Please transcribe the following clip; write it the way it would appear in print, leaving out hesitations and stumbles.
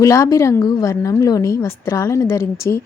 గులాబీ రంగు వర్ణంలోని వస్త్రాలను ధరించి.